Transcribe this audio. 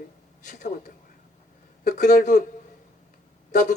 싫다고 했던 거예요. 그날도 나도.